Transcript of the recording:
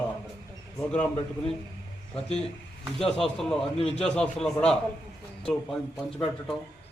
Programme పెట్టుకుని ప్రతి విద్యా సంస్థల్లో, అన్ని విద్యా సంస్థల్లో కూడా పంచిపెట్టడం.